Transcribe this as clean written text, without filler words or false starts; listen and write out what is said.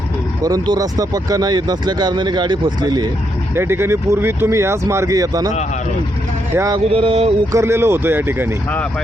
परंतु रस्ता पक्का नाही येत नसल्या कारणाने गाडी फसलेली आहे. या ठिकाणी पूर्वी तुम्ही याच मार्गे येता ना? ह्या अगोदर उकरलेलं होतं या ठिकाणी.